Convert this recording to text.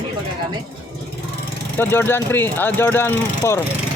Ito Jordan 3, Jordan 4.